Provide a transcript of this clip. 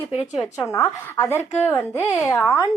பிடிச்சு வச்சோம்னா அதற்கு வந்து ஆண்.